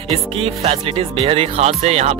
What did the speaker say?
इसकी फैसिलिटीज़ बेहद ही ख़ास है। यहाँ।